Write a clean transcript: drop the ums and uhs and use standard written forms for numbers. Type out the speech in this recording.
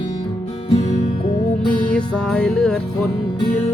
กูมีสายเลือดคนพิ